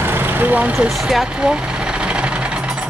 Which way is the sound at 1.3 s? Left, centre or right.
Centre.